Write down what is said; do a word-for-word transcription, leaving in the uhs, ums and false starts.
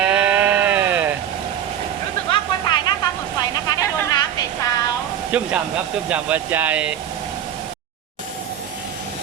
อ รู้สึกว่าคนถ่ายหน้าตาสดใสนะคะ ได้โดนน้ำแต่เช้า ชุ่มฉ่ำครับชุ่มฉ่ำหัวใจ